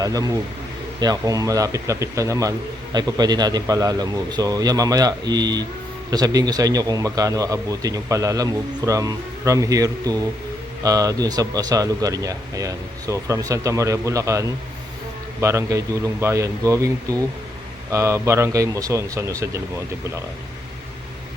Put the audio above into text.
Lalamove. Ayan, kung malapit-lapit lang naman ay pwede natin palalamove. So yan, mamaya sasabihin ko sa inyo kung magkano aabutin yung palalamove from here to dun sa lugar niya. Ayan. So from Santa Maria, Bulacan, Barangay Dulong Bayan, going to Barangay Muzon, San Jose del Monte, Bulacan.